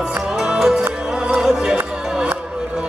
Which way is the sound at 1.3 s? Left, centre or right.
Centre.